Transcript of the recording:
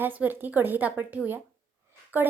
गॅसवरती कढई तापत ठेवूया. कढई.